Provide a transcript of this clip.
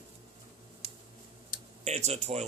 It's a toilet.